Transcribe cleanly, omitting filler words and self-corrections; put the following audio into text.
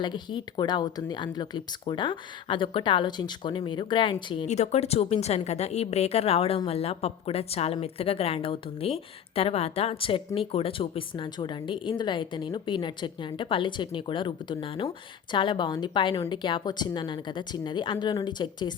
అలాగే హీట్ కూడా అవుతుంది అందులో క్లిప్స్ కూడా. అదొక్కటి ఆలోచించుకొని మీరు గ్రైండ్ చేయండి. ఇదొక్కటి చూపించాను కదా, ఈ బ్రేకర్ రావడం వల్ల పప్పు కూడా చాలా మెత్తగా గ్రైండ్ అవుతుంది. తర్వాత చట్నీ కూడా చూపిస్తున్నాను చూడండి. ఇందులో అయితే నేను పీనట్ చట్నీ అంటే పల్లి చట్నీ కూడా రుబ్బుతున్నాను. చాలా బాగుంది. పైనుండి క్యాప్ వచ్చింది అన్నాను కదా చిన్నది, అందులో నుండి చెక్ చేసి.